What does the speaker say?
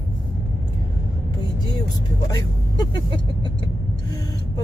По идее, успеваю.